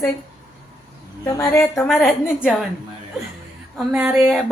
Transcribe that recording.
સાહેબ, તમારે આજ નથી જવાનું? અમારે.